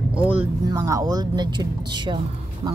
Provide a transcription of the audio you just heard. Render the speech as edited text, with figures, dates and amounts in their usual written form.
Old, mga old na jud siya.